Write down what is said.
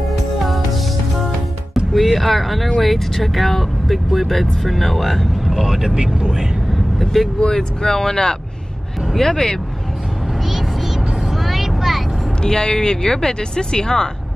We are on our way to check out big boy beds for Noah. Oh, the big boy. The big boy is growing up. Yeah, babe. This is my bed. Yeah, you're going to give your bed to Sissy, huh?